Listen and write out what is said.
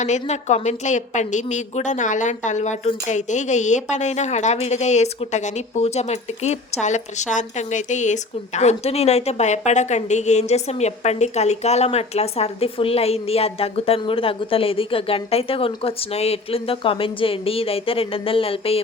అనేది నాకు కామెంట్లో చెప్పండి. మీకు కూడా నాలాంటి అలవాటు ఉంటే అయితే ఇక ఏ పనైనా హడావిడిగా చేసుకుంటా కానీ పూజ మట్టుకి చాలా ప్రశాంతంగా అయితే చేసుకుంటా. గొంతు నేనైతే భయపడకండి, ఇక ఏం చేస్తాం చెప్పండి, కలికాలం అట్లా సర్ది ఫుల్ అయింది, అది దగ్గుతాను కూడా దగ్గుతలేదు. ఇక గంట అయితే కొనుక్కొచ్చిన, ఎట్లుందో కామెంట్ చేయండి. ఇదైతే 240.